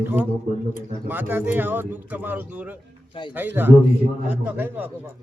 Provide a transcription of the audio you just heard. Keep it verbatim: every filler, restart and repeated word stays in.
માતાજી આવો દુઃખ તમારું દૂર થઈ જાય. જો વિશ્વાસ. તો કઈ.